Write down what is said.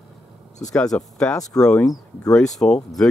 So this guy's a fast-growing, graceful,